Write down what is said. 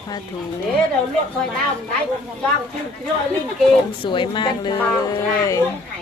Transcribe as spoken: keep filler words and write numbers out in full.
ผ้าถุง เดี๋ยวลวกซอยดาวได้จ้างชื่อเรื่องลิงเก ของสวยมากเลย